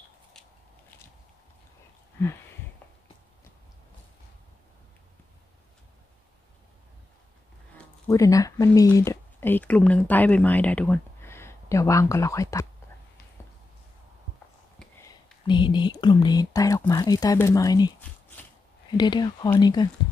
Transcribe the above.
อุ้ยเดี๋ยวนะ มันมีไอ้กลุ่มหนึ่งใต้ใบไม้ได้ทุกคน เดี๋ยววางก่อนแล้วค่อยตัด นี่กลุ่มนี้ใต้ดอกไม้ไอ้ใต้ใบไม้นี่ เดี๋ยวขอนี้กัน